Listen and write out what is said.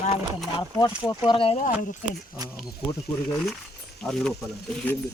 50 రూపాయలు. అర పూట కూరగాయలు 60 రూపాయలు. ఒక పూట కూరగాయలు 60 రూపాయలు అంటే.